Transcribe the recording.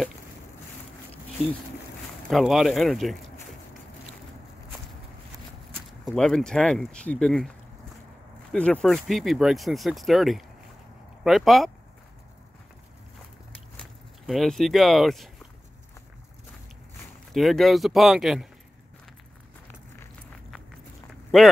She's got a lot of energy. 11:10. This is her first pee-pee break since 6:30. Right, Pop? There she goes. There goes the pumpkin.